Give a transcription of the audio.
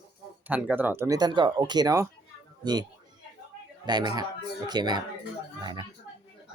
ท่านก็ตลอดตรงนี้ท่านก็โอเคเนาะ นี่ ได้ไหมครับ โอเคไหมครับ ได้นะ